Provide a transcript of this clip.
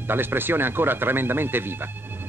Dall'espressione ancora tremendamente viva.